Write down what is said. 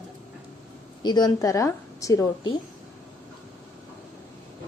ಇದೊಂಥರ ಚಿರೋಟಿ.